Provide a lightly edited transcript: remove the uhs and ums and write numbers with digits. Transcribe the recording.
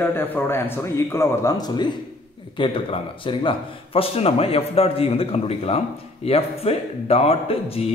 Dot எஃபோட ஆன்சரும் ஈக்குவலாக வருதான்னு சொல்லி கேட்டிருக்கிறாங்க. சரிங்களா? ஃபஸ்ட்டு நம்ம F dot G வந்து கண்டுபிடிக்கலாம். F dot G.